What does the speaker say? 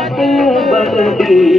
बलदी।